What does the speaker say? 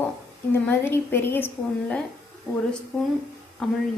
இந்த மாதிரி பெரிய ஸ்பூனில் ஒரு ஸ்பூன் அமுல்.